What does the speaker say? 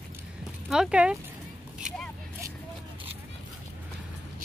Okay.